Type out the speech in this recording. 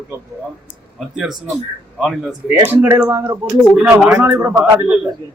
போறோம். மத்திய அரசு மாநில அரசு ரேஷன் கடையில வாங்குற பொருள் ஒரு நாள் கூட பத்தாது.